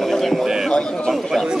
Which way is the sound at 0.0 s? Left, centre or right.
Centre.